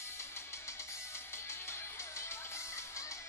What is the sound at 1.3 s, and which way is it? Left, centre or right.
Music, left.